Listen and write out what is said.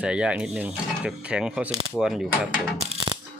ใส่ยากนิดนึงจะแข็งพอสมควรอยู่ครับผม